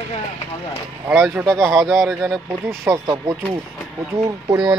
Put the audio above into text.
250 টাকা হাজার। এখানে প্রচুর সস্তা, প্রচুর প্রচুর পরিমাণে।